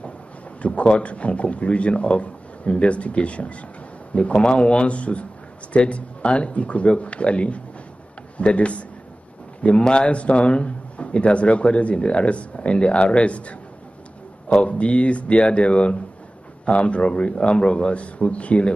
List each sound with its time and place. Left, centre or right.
0.6 s a man's voice: left
14.7 s speech: left